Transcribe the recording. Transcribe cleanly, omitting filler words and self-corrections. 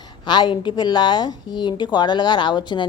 ఆ ఇంటి పిల్ల ఈ ఇంటి కోడలుగా రావచ్చునని.